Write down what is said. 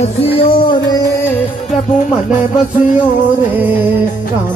बसियो रे प्रभु मन बसियो रे। राम।